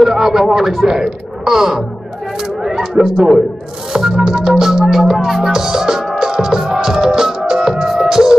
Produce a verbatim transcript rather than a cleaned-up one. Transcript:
The alcoholics at? Uh, let's do it.